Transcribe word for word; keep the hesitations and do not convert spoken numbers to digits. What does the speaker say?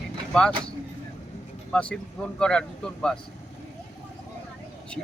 বাস বাসের উদ্বোধন করা নতুন বাস।